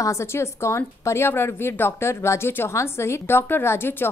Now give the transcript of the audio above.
महासचिव ISKCON पर्यावरणवीर doctor Rajiv Chauhan सहित doctor Rajiv.